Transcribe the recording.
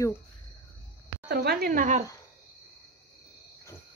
روباندي النهارده.